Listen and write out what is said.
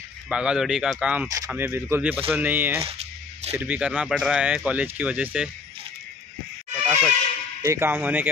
भागा दौड़ी का काम हमें बिल्कुल भी पसंद नहीं है, फिर भी करना पड़ रहा है कॉलेज की वजह से। फटाफट ये काम होने के।